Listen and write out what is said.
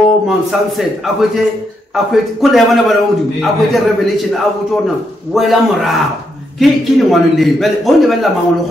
Mount Sunset, a hwetše ko le ya bona bana ba Modimo, a hwetše revelation, a botse gore boela morago. Ke lengwalo leo. Bjale go lebelela mangwalo.